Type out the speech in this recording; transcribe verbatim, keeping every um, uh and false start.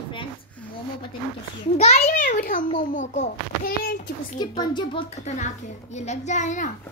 Friends, momo पता नहीं कैसी है। गाड़ी में बिठा मोमो को, फिर उसके पंजे बहुत खतरनाक है, ये लग जाए ना।